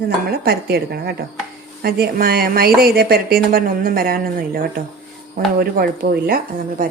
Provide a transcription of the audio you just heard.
നമ്മൾ പരത്തിയെടുക്കണം കേട്ടോ. അത് മൈദ ഇതേ പുരട്ടിയെന്ന് പറഞ്ഞ് ഒന്നും വരാനൊന്നും ഇല്ല കേട്ടോ, ഒരു കുഴപ്പവും ഇല്ല. അത് നമ്മൾ.